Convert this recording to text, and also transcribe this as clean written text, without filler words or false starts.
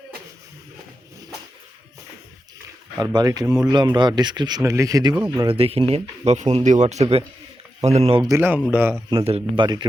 আর বাড়িটির মূল্য আমরা ডিসক্রিপশনে লিখে দিব, আপনারা দেখে নিন বা ফোন দিয়ে হোয়াটসঅ্যাপে আমাদের নক দিলে আমরা আপনাদের বাড়িটির।